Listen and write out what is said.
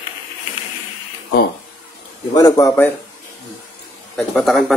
Oh. Di ba nagpa-fire? Nagpatakan pa.